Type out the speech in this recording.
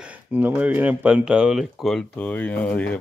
No me vienen pantalones cortos hoy, no dije.